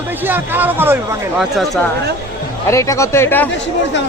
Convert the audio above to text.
বেশি আর কালারও করো। আচ্ছা আচ্ছা, আরে এটা কত? এটা? দেশি মরিচ।